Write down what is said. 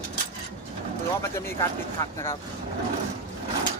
เผื่อว่ามันจะมีการติดขัดนะครับ